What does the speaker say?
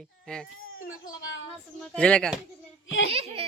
হ্যাঁ, জেলেকা।